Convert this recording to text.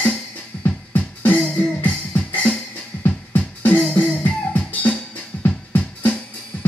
(no speech)